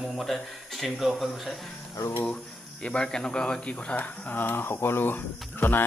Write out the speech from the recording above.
মোৰ মতে ষ্ট্ৰিমটো অফ হৈ গৈছে। আৰু এইবাৰ কেনেকুৱা হয়, কি কথা, সকলো জনাই।